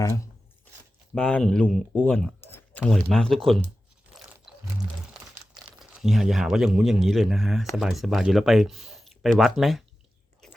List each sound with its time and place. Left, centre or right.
1.1 s speech: centre
5.8 s a man's voice: centre